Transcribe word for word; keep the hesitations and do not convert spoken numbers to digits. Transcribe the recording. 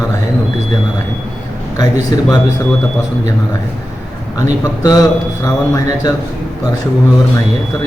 आहे, नोटीस देणार आहे, कायदेशीर बाबी सर्व तपासून घेणार आहे आणि फक्त श्रावण महिन्याच्या पार्श्वभूमीवर नाही आहे तर.